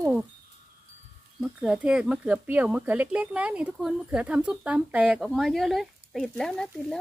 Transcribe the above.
มะเขือเทศมะเขือเปรี้ยวมะเขือเล็กๆนะนี่ทุกคนมะเขือทำส้มตำแตกออกมาเยอะเลยติดแล้วนะติดแล้ว